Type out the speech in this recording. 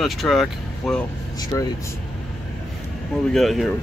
Track, well, straights. What we got here?